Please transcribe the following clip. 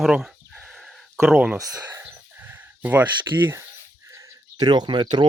Кронос. Важкі, 3-метрові.